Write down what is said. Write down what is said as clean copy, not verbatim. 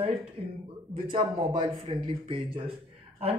In which are mobile friendly pages. And